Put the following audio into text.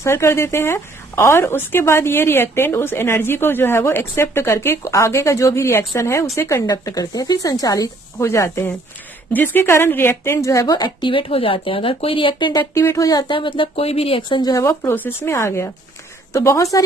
कर देते हैं और उसके बाद ये रिएक्टेंट उस एनर्जी को जो है वो एक्सेप्ट करके आगे का जो भी रिएक्शन है उसे कंडक्ट करते हैं, फिर संचालित हो जाते हैं, जिसके कारण रिएक्टेंट जो है वो एक्टिवेट हो जाते हैं। अगर कोई रिएक्टेंट एक्टिवेट हो जाता है मतलब कोई भी रिएक्शन जो है वो प्रोसेस में आ गया। तो बहुत सारी।